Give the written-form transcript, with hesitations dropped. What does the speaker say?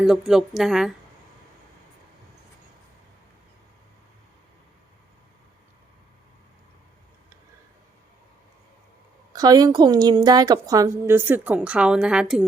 ลบๆนะคะ เขายังคงยิ้มได้กับความรู้สึกของเขานะคะ ถึง